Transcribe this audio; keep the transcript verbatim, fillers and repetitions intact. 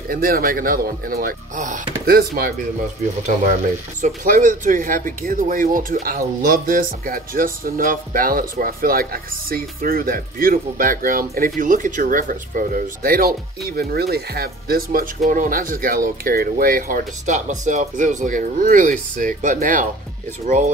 And then I make another one and I'm like, oh, this might be the most beautiful tumbler I made. So play with it till you're happy, get it the way you want to. I love this. I've got just enough balance where I feel like I can see through that beautiful background. And if you look at your reference photos, they don't even really have this much going on. I just got a little carried away, hard to stop myself because it was looking really sick. But now it's rolling.